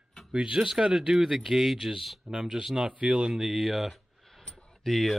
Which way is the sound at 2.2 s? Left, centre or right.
Centre.